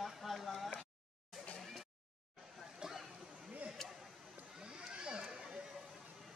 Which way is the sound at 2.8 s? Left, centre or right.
Centre.